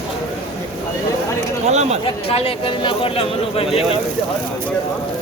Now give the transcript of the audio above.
ખાલી કરી નાખો એટલે મનુભાઈ.